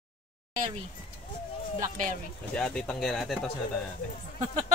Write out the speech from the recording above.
Berry. Blackberry. Kasi ate tanggel, ate, tos na tayo ate.